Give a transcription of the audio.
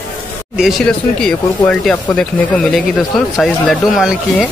देशी लहसुन की एक और क्वालिटी आपको देखने को मिलेगी दोस्तों, साइज़ लड्डू माल की है।